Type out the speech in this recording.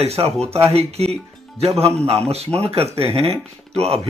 ऐसा होता है कि जब हम नामस्मरण करते हैं तो।